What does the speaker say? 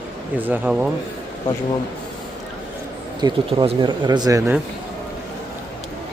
І загалом покажу вам, який тут розмір резини.